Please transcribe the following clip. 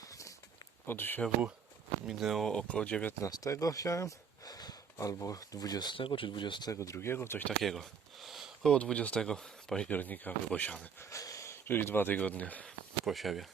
Od siewu minęło około 19 siałem, albo 20 czy 22, coś takiego. Około 20 października było siane, czyli 2 tygodnie po siebie.